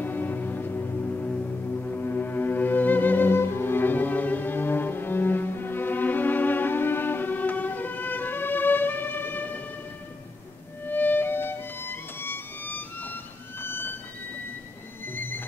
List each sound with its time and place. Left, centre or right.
0.0 s music: left
10.9 s music: left
15.1 s music: left